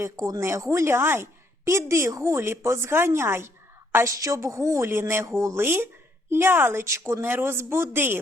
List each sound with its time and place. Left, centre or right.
0.3 s a woman's voice: right
1.6 s a woman's voice: right
4.0 s a woman's voice: right
5.6 s a man's voice: right